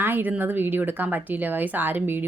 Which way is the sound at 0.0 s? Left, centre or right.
Right.